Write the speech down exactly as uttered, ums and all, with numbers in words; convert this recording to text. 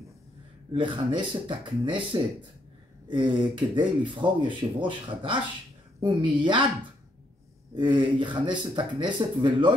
לכנס את הכנסת כדי לבחור יושב ראש חדש? הוא מיד יכנס את הכנסת ולא